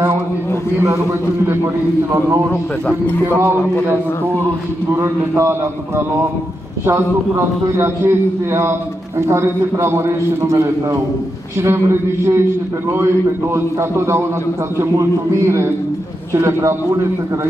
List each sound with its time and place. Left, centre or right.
1.4 s a man's voice: right
4.9 s a man's voice: right